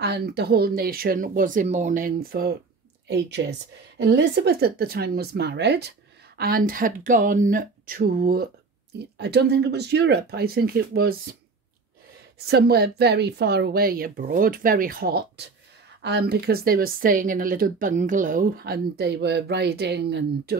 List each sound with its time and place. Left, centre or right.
0.0 s speech: right
12.4 s speech: right